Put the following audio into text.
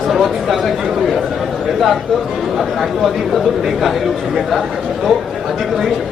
सर्वाधिक जागा जिंकूया, याचा अर्थ राष्ट्रवादीचा जो टेक आहे लोकसभेचा तो अधिक राहील.